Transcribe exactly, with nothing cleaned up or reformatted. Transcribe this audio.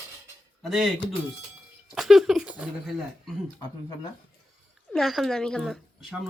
আরে কুদ্দুস, এদিকে খাইলা। আপনি খান না? না, খাম না, আমি খাম না। সামনে।